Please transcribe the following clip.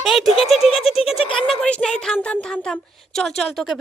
এই ঠিক আছে ঠিক আছে ঠিক আছে, কান্না করিস না, এই থাম থাম থাম থাম, চল চল তোকে।